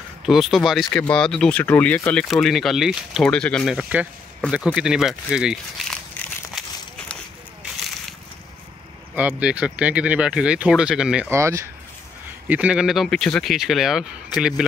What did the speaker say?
तो दोस्तों बारिश के बाद दूसरी ट्रॉली है, कल एक ट्रॉली निकाली, थोड़े से गन्ने रखे और देखो कितनी बैठ के गई, आप देख सकते हैं कितनी बैठ के गई थोड़े से गन्ने। आज इतने गन्ने तो हम पीछे से खींच के ले आए, क्लिप भी।